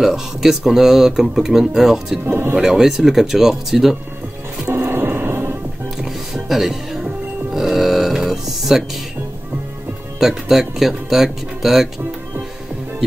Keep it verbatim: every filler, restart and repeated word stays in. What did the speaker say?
Alors, qu'est-ce qu'on a comme Pokémon? Un Ortide. Bon, allez, on va essayer de le capturer, Ortide. Allez. Euh, sac. Tac, tac, tac, tac. Il